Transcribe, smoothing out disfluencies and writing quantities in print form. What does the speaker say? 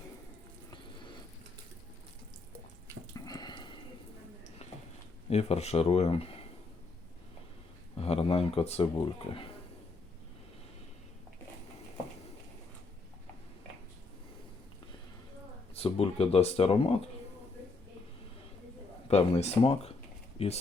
І фаршируємо гарненько цибулькою. Цибулька дасть аромат, певний смак. І